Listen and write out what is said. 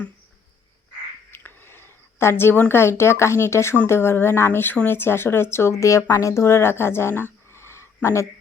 তার জীবন কাহিনিটা শুনতে পারবেন। আমি শুনেছি, আসলে চোখ দিয়ে পানি ধরে রাখা যায় না, মানে।